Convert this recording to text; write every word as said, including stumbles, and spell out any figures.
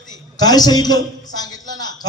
काय सांगितलं? सांगितलं ना.